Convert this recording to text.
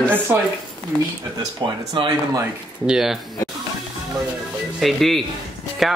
It's like meat at this point. It's not even like... Yeah. Hey D.